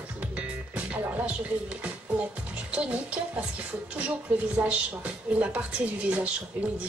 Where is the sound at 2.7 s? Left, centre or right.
Centre.